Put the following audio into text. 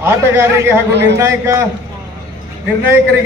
ಆಟಗಾರರಿಗೆ ಹಾಗೂ ನಿರ್ಣಾಯಕರಿಗೆ.